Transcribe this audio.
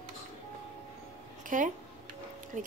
Okay.